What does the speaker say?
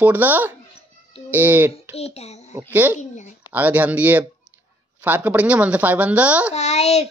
4 the 8। Okay, आगे ध्यान दिए। 5 का पढ़ेंगे, 1 से 5 1 the 5।